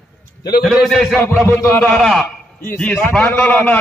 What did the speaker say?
తెలుగుదేశం ప్రభుత్వం ద్వారా ఈ ప్రాంతంలో ఉన్న